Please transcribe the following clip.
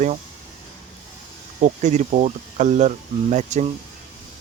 ہو۔ اوکے دی report, colour matching.